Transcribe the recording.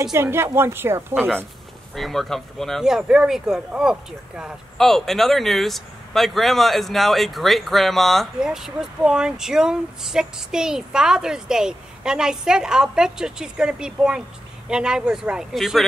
Then get one chair, please. Okay. Are you more comfortable now? Yeah, very good. Oh, dear God. Oh, in other news, my grandma is now a great grandma. Yeah, she was born June 16, Father's Day. And I said, I'll bet you she's going to be born. And I was right. And she